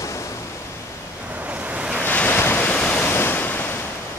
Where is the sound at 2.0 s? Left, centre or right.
Left.